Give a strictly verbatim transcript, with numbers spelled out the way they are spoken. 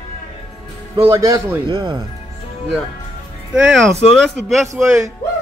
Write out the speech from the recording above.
Smells like gasoline. Yeah. Yeah. Damn, so that's the best way.